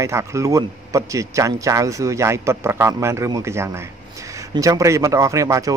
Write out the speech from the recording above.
ថាខ្លួនពិតជាចាញ់ចៅសឿយ៉ៃពិតប្រាកដមែនឬមួយក៏យ៉ាងណា។ អញ្ចឹងប្រិយមិត្តទាំងអស់គ្នាបាទចូល។